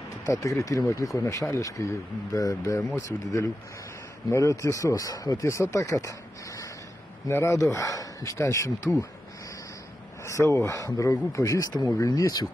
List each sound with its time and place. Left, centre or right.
0.3 s speech: left
7.2 s speech: left
10.2 s speech: left